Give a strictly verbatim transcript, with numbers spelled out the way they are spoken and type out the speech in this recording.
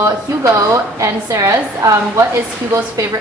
Hugo and Sarah's, um, what is Hugo's favorite